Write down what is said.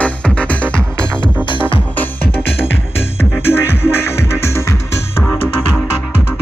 (no speech)